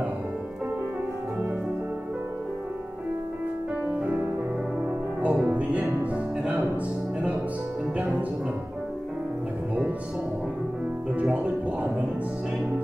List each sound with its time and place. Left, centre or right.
3.8 s music: right
5.2 s music: right
8.0 s music: right
11.3 s music: right